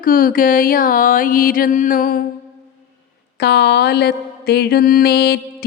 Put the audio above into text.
ക്കുകയായിരുന്നു. കാലത്തെഴുന്നേറ്റി.